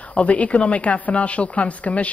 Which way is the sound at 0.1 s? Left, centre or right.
Left.